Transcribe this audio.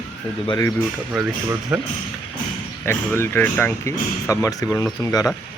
এই যে বাড়ির ভিউটা আপনারা দেখতে পাচ্ছেন, 1000 লিটারের টাঙ্কি, সাবমার্সিবল নতুন গাড়া।